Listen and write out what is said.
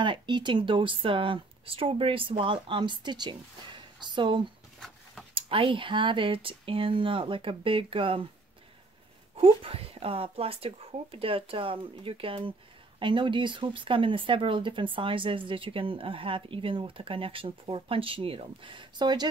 Of eating those strawberries while I'm stitching. So I have it in like a big hoop, plastic hoop that you can, I know these hoops come in several different sizes that you can have even with a connection for punch needle. So I just